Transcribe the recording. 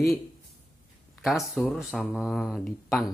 Di kasur sama dipan.